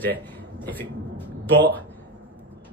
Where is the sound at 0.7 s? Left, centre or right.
Centre.